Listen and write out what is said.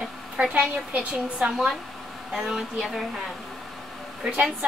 Pretend you're pitching someone, and then with the other hand. Pretend.